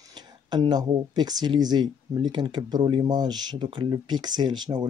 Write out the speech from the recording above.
انه pixelisé، ملي كنكبروا l'image دوك le pixel، شنو هو؟